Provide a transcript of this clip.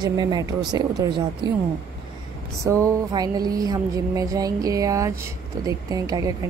जब मैं मेट्रो से उतर जाती हूँ। सो फाइनली हम जिम में जाएंगे आज, तो देखते हैं क्या क्या करना।